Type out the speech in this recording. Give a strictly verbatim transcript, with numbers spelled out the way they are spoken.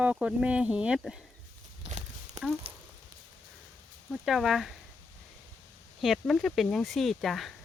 คนแม่เห็ด เอ้า มุเจ้าว่า เห็ดมันคือเป็นยังซี่จ้ะ